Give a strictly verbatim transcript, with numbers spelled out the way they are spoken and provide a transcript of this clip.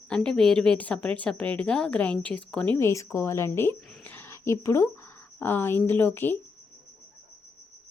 అంటే వేరు వేరు సపరేట్ సపరేట్గా గ్రైండ్ చేసుకొని వేసుకోవాలండి. ఇప్పుడు ఇందులోకి.